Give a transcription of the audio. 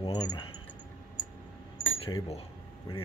One table. We need.